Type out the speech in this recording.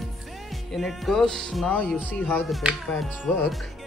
In it goes. Now you see how the brake pads work.